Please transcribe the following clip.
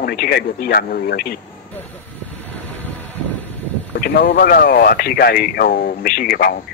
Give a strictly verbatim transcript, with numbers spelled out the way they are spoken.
တွေ ထိခိုက်ပျက်စီးတာမျိုးတွေရှိ။ ကျွန်တော်တို့ဘက်ကတော့ အထိခိုက်ဟိုမရှိခဲ့ပါဘူး။